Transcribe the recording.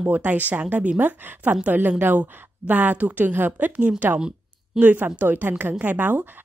Bộ tài sản đã bị mất, phạm tội lần đầu và thuộc trường hợp ít nghiêm trọng. Người phạm tội thành khẩn khai báo.